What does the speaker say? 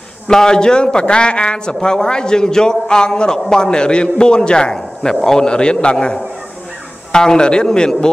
ដល់យើងបកែអានសភៅហើយ យើងយកអង្គរបស់អ្នករៀន4យ៉ាង អ្នកប្អូនអ្នករៀនដឹងហើយ អង្គអ្នករៀនមាន